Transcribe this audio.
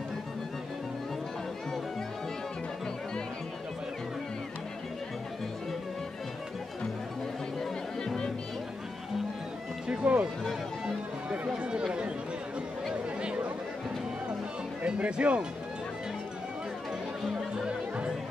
Chicos, expresión.